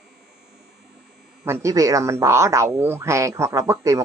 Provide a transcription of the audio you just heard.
Mình chỉ việc là mình bỏ đậu hạt hoặc là bất kỳ một.